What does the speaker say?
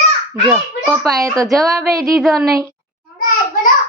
જો પપ્પાએ તો જવાબ દીધો નહીં.